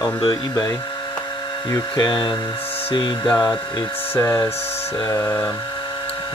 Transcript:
On the eBay, you can see that it says.